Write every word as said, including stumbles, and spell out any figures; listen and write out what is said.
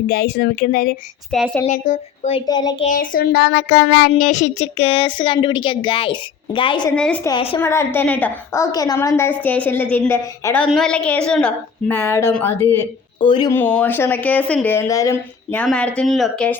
Guys, നമുക്ക് എന്തായാലും സ്റ്റേഷനിലേക്ക് പോയിട്ട് വല്ല കേസുണ്ടോന്നൊക്കെ ഒന്ന് അന്വേഷിച്ച് കേസ് കണ്ടുപിടിക്കാം ഗൈസ്. ഗൈസ്, എന്തായാലും സ്റ്റേഷൻ ഇവിടെ അടുത്ത് തന്നെ കേട്ടോ. ഓക്കെ, നമ്മളെന്തായാലും സ്റ്റേഷനിലെത്തിയിട്ടുണ്ട്. എടാ, ഒന്നും വല്ല കേസുണ്ടോ? മാഡം, അത് ഒരു മോഷണ കേസുണ്ട്. എന്തായാലും ഞാൻ മാഡത്തിന് ലൊക്കേഷൻ.